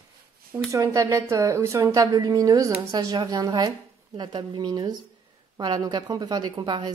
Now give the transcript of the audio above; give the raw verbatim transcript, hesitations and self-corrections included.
Ou sur une tablette, euh, ou sur une table lumineuse, ça j'y reviendrai, la table lumineuse. Voilà, donc après on peut faire des comparaisons.